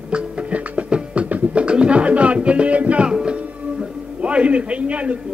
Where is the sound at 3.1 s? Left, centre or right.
Right.